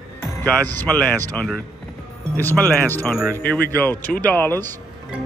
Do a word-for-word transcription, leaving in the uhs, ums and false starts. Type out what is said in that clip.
Guys, it's my last hundred. It's my last hundred. Here we go. Two dollars.